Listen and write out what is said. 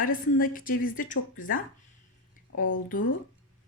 Arasındaki ceviz de çok güzel oldu.